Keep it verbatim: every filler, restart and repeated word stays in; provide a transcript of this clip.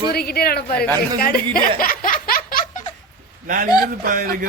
சுருக்கிட்டே நடப்பாரு. கண்ணை சுருக்கிட்டே. நான் இங்கிருந்து ப- எனக்கு.